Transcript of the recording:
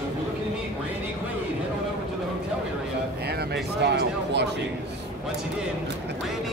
If you're looking to meet Randy Quaid, head on over to the hotel area. Anime style plushies. Once again, Randy.